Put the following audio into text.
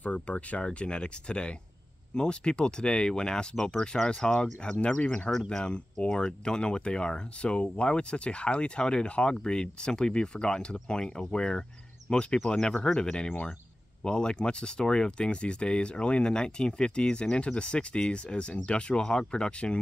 For Berkshire genetics today. Most people today, when asked about Berkshires hog, have never even heard of them or don't know what they are. So why would such a highly touted hog breed simply be forgotten to the point of where most people have never heard of it anymore? Well, like much the story of things these days, early in the 1950s and into the 60s, as industrial hog production